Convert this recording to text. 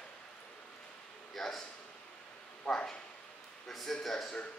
Yes. Watch. Good sit, Dexter.